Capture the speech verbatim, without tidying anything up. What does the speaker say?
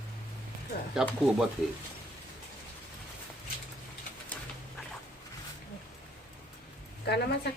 จับคู่บ่ถือ การนมัส